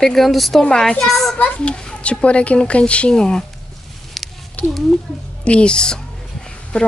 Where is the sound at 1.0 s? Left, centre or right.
Centre.